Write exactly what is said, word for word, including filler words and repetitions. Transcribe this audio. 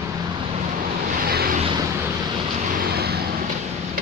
(no speech)